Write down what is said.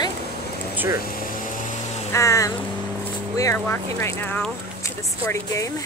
Sure. We are walking right now to the sporting game.